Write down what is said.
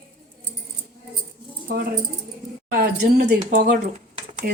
Powder జున్నుది పొగడ్రు.